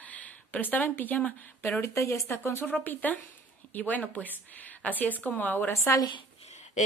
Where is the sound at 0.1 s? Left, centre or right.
Left.